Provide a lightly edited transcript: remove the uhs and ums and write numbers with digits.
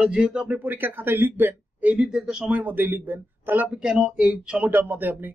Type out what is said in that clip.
যেহেতু আপনি পরীক্ষার খাতায় লিখবেন, এই নির্ধারিত সময়ের মধ্যেই লিখবেন, তাহলে আপনি কেন এই সময়টার মধ্যে আপনি